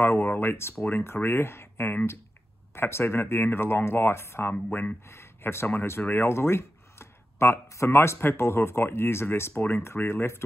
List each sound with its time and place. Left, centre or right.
0.0 s speech: left
4.6 s speech: left
5.0 s speech: left
7.6 s speech: left